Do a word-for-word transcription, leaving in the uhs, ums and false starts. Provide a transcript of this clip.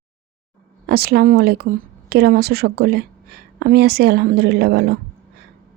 আসসালামু আলাইকুম, কিরম আছো সকলে? আমি আছি আলহামদুলিল্লাহ ভালো।